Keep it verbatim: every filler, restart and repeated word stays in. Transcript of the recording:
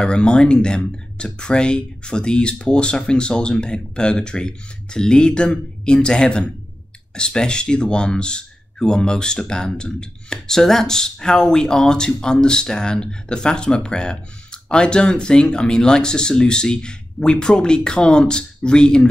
Reminding them to pray for these poor suffering souls in purgatory, to lead them into heaven, especially the ones who are most abandoned. So that's how we are to understand the Fatima prayer. I don't think, I mean, like Sister Lucy, we probably can't reinvent.